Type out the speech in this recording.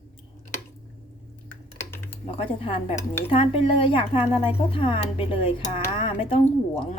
เราก็จะทานแบบนี้ทานไปเลยอยากทานอะไรก็ทานไปเลยค่ะ ไม่ต้องหวง